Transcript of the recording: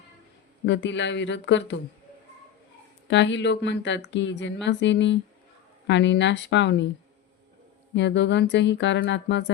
गतीला विरोध करतो. काही लोक म्हणतात की जन्मास येणे आणि नाश पावणे या दोघांचंही कारण आत्माच.